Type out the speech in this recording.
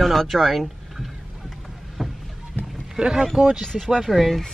On our drone. But look how gorgeous this weather is.